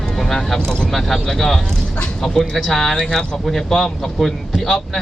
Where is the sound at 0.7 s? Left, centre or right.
Left.